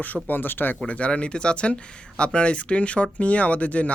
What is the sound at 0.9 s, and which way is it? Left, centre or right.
Speech, left.